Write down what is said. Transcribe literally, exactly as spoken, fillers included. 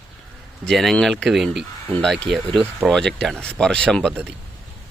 ജനങ്ങൾക്ക് വേണ്ടി ഉണ്ടാക്കിയ ഒരു പ്രോജക്റ്റാണ് സ്പർശം പദ്ധതി.